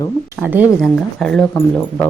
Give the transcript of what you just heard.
అదేవిధంగా పరలోకంలో.